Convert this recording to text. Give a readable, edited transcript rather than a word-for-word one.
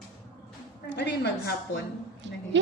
Ano yung maghapon?